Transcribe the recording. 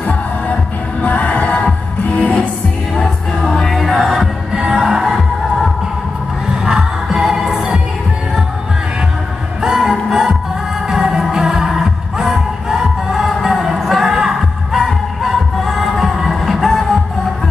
Caught up in my doubt, didn't see what's going on, but now I know I'm better sleeping on my own.